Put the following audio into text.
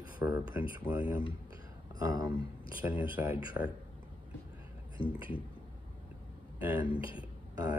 For Prince William, setting aside Trek and